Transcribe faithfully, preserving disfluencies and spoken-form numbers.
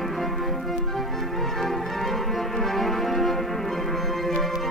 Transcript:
(no speech)